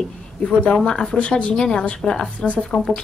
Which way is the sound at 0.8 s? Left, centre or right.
Centre.